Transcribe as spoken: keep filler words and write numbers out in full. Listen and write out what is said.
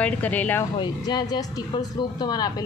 કરેલા હોય, જ્યાં જ્યાં સ્ટીપર સ્લોપ તમારે આપેલો.